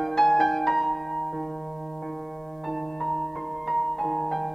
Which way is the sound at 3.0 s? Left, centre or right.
Centre.